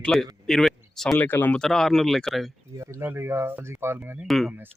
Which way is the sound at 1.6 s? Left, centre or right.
Centre.